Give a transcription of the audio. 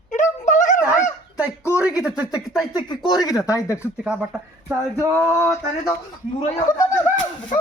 এটা ভালো লাগে। তাই তাই করে কি তাই তাই তাই করে কি তাই দেখ সত্যি কারবারটা তাই তো তাই তো মুরাই।